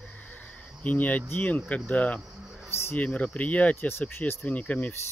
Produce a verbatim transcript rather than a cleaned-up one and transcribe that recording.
И не один, когда все мероприятия с общественниками,